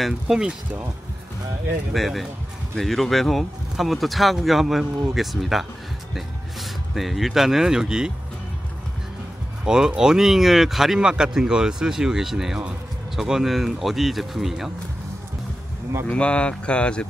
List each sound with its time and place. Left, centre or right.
0.0 s speech: centre
1.9 s speech: centre
9.7 s speech: centre
16.1 s speech: centre